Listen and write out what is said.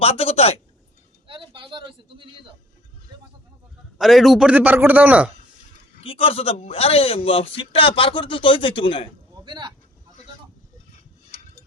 বাদ কোথায়? আরে একটু উপর দিয়ে পার করে দাও না। কি করছো তা? আরে সিটটা পার করে দিলে তো হয়ে যাইতো না। হবে না।